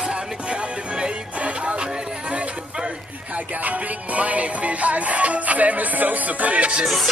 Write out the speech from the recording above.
Time to cop the Maybach, I already had the vert. I got big money visions, Sammy Sosa pigeons.